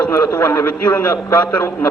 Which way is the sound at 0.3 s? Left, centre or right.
Left.